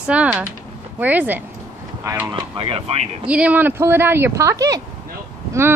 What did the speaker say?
Where is it? I don't know. I got to find it. You didn't want to pull it out of your pocket? Nope.